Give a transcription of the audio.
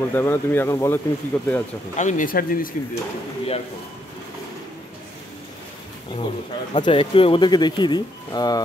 বলতে হবে না, তুমি এখন বলো তুমি কি করতে যাচ্ছ এখন? আমি নেশার জিনিস কিনতে যাচ্ছি, একটু বিয়ার খাবো। আচ্ছা, একটু ওদেরকে দেখিয়ে দিই।